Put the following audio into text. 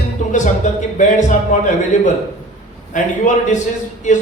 तुमकां सांगतात की beds are not available and your disease is.